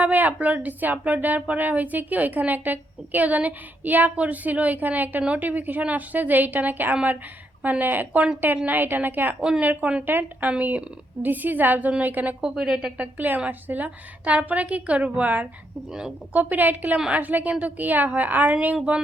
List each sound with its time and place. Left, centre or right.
0.0 s a woman's voice: right
9.6 s a woman's voice: right
10.1 s a woman's voice: right
12.4 s a woman's voice: centre
13.0 s a woman's voice: right
15.9 s a woman's voice: centre
16.3 s a woman's voice: right